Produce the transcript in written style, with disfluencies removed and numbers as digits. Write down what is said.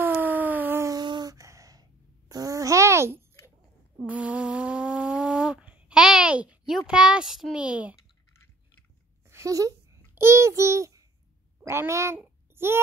Hey! Hey, you passed me. Easy. Rayman, yeah.